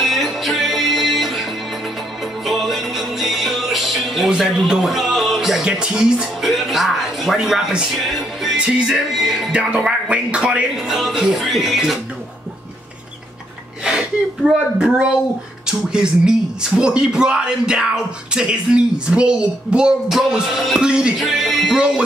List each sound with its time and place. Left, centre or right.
0.0 s music: centre
8.5 s speech: centre
9.5 s speech: centre
10.9 s speech: centre
14.5 s speech: centre